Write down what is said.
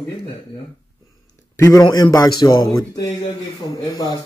Get that, yeah. People don't inbox y'all with things I get from inbox.